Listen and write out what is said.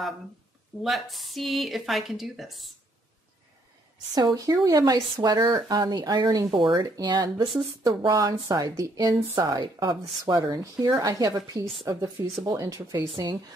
Let's see if I can do this. So here we have my sweater on the ironing board, and this is the wrong side, the inside of the sweater. And here I have a piece of the fusible interfacing.